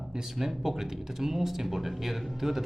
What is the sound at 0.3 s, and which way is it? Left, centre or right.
Speech, centre.